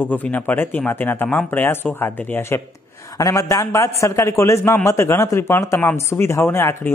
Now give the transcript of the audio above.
ભોગવવી ન પડે તે માટેના તમામ પ્રયાસો હાથ ધર્યા છે અને મતદાન બાદ સરકારી કોલેજમાં મતગણતરી પણ તમામ સુવિધાઓને આખરી.